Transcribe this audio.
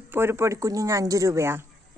ഇപ്പോൾ ഒരു പൊടിക്കുഞ്ഞിന് 5 രൂപയാ.